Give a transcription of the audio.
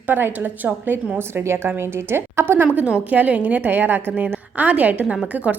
സൂപ്പറായിട്ടുള്ള chocolate MOS റെഡിയാക്കാൻ വേണ്ടിയിട്ട്. അപ്പോൾ നമുക്ക് നോക്കിയാലോ എങ്ങനെയാണ് തയ്യാറാക്കുന്നതെന്ന്. ആദ്യമായിട്ട് നമുക്ക് കുറച്ച്